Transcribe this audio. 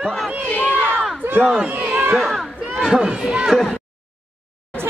변, 대, 변, 대.